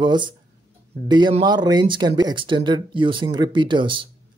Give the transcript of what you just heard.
DMR range can be extended using repeaters.